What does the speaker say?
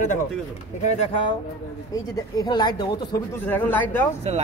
দেখো, এখানে দেখাও, এই যে এখানে লাইট দাও, ও তো ছবি তুলতেছে, এখন লাইট দাও।